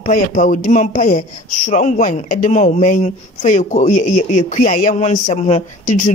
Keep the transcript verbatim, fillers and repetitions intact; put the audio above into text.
Mpaeɛ pa odi ma mpaeɛ strong one de ma ɔman yi fa yɛ yɛ yɛ kuayɛ ho nsɛm ho titiri.